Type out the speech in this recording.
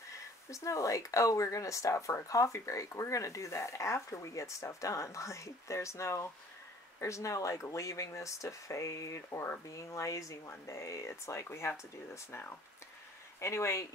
There's no like, oh, we're going to stop for a coffee break. We're going to do that after we get stuff done. Like, there's no like leaving this to fate or being lazy one day. It's like, we have to do this now. Anyway,